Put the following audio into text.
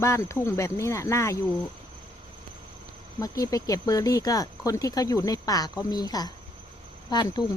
บ้านทุ่งแบบนี้น่ะน่าอยู่ เมื่อกี้ไปเก็บเบอร์รี่ก็คนที่เขาอยู่ในป่าก็มีค่ะ บ้านทุ่ง